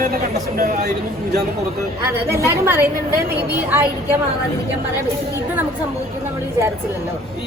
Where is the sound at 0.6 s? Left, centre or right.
Right.